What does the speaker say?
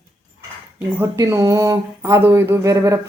ಹಿಂಗೆ ಹೊಟ್ಟೆ ನೋವು ಅದು ಇದು ಬೇರೆ ಬೇರೆ.